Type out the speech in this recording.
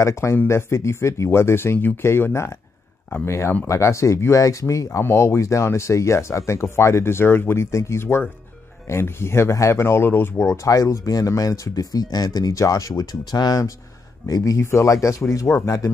Got to claim that 50-50, whether it's in UK or not. I mean, like I said, if you ask me, I'm always down to say yes. I think a fighter deserves what he think he's worth. And he having all of those world titles, being the man to defeat Anthony Joshua 2 times, maybe he felt like that's what he's worth. Not to